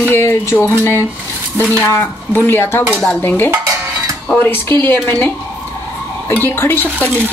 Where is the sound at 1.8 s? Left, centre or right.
Left.